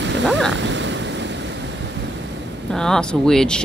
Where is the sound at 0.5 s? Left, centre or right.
Right.